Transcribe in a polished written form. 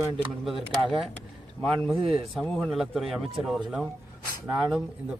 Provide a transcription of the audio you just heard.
வேண்டும் என்பதற்காக மாண்புமிகு சமூக நலத்துறை அமைச்சர் அவர்களும் நானும் இந்த